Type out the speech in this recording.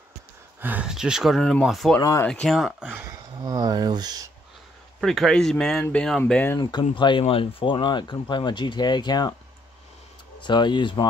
Just got into my Fortnite account. Oh, it was pretty crazy, man. Being unbanned, couldn't play my Fortnite, couldn't play my GTA account. So I used my